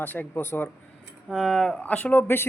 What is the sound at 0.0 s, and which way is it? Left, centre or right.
Speech, left.